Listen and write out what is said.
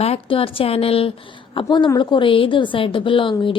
Back to our channel. അപ്പോൾ നമ്മൾ കുറേ ദിവസമായിട്ട് ഇപ്പോൾ ലോങ് വീഡിയോ.